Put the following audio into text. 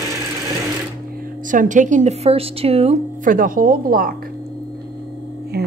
So I'm taking the first two for the whole block.